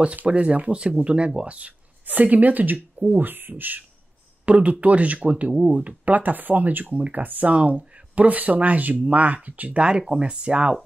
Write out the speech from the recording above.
Fosse, por exemplo, um segundo negócio. Segmento de cursos, produtores de conteúdo, plataformas de comunicação, profissionais de marketing, da área comercial.